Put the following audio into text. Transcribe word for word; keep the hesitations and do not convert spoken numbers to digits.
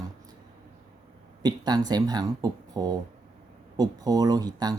ปิตตังเสมหังปุพโพ ปุพโพโลหิตัง